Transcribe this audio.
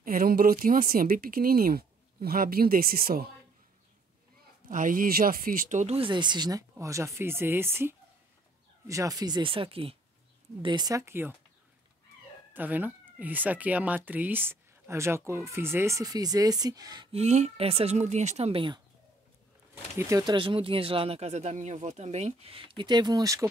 Era um brotinho assim, ó, bem pequenininho. Um rabinho desse só. Aí já fiz todos esses, né? Ó, já fiz esse. Já fiz esse aqui. Desse aqui, ó. Tá vendo? Isso aqui é a matriz. Aí eu já fiz esse, fiz esse. E essas mudinhas também, ó. E tem outras mudinhas lá na casa da minha avó também. E teve umas que eu